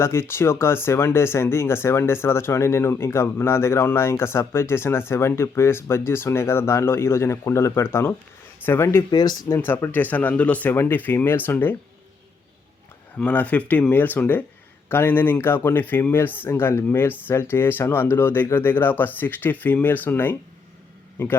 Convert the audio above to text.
నాకు ఇచ్చి ఒక 7 డేస్ అయింది. ఇంకా 7 డేస్ తర్వాత చూడండి, నేను ఇంకా నా దగ్గర ఉన్న ఇంకా సపరేట్ చేసిన 70 పేర్స్ బజ్జీస్ ఉన్నాయి కదా, దానిలో ఈరోజు నేను కుండలు పెడతాను. 70 పేర్స్ నేను సపరేట్ చేశాను. అందులో 70 ఫీమేల్స్ ఉండే, మన 50 మేల్స్ ఉండే. కానీ నేను ఇంకా కొన్ని ఫీమేల్స్ ఇంకా మేల్స్ సెలెక్ట్ చేసాను. అందులో దగ్గర దగ్గర ఒక 60 ఫీమేల్స్ ఉన్నాయి. ఇంకా.